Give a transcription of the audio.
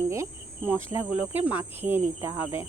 মশলাগুলোকে মাখিয়ে নিতে হবে।